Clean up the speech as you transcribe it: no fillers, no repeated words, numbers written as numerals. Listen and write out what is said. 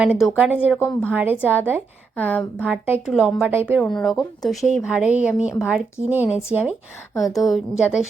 মানে দোকানে যেরকম ভাঁড়ে চা দেয়, ভাঁড়টা একটু লম্বা টাইপের অন্যরকম, তো সেই ভাঁড়েই আমি ভাঁড় কিনে এনেছি আমি, তো যাতে।